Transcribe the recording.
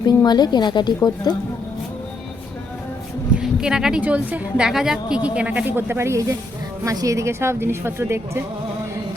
Shopping মলে কেনাকাটি করতে। কেনাকাটি চলছে, দেখা যাক কি কি কেনাকাটি করতে পারি। এই যে মাসি এদিকে সব জিনিসপত্র দেখছে।